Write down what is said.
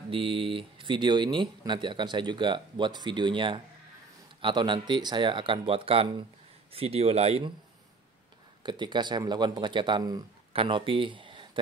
Di video ini nanti akan saya juga buat videonya, atau nanti saya akan buatkan video lain ketika saya melakukan pengecatan kanopi.